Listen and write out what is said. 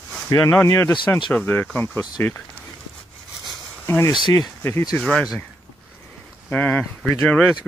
We are now near the center of the compost heap, and you see the heat is rising. We generate.